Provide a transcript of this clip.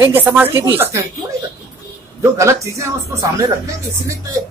समाज के बीच? रखेंगे, क्यों नहीं रखेंगे? जो गलत चीजें हैं उसको सामने रखेंगे। इसीलिए तो।